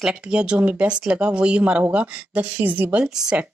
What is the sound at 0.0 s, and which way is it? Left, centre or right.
Speech, centre.